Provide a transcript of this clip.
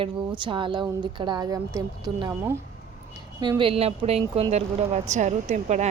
పువ్వు చాలా ఉంది ఇక్కడ, ఆగాం తెంపుతున్నాము. మేము వెళ్ళినప్పుడే ఇంకొందరు కూడా వచ్చారు తెంపడానికి.